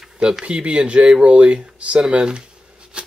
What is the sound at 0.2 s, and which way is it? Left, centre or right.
Speech, right.